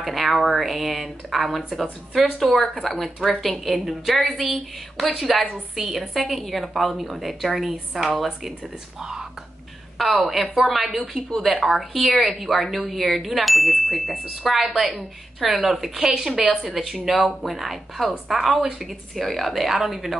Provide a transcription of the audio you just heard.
An hour, and I wanted to go to the thrift store because I went thrifting in New Jersey, which you guys will see in a second. You're gonna follow me on that journey, so let's get into this vlog. Oh, and for my new people that are here, if you are new here, do not forget to click that subscribe button, turn on the notification bell so that you know when I post. I always forget to tell y'all that. I don't even know.